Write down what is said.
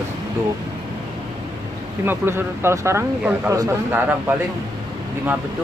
Beduk. 50 kalau sekarang? Ya, kalau untuk sekarang paling 5 beduk.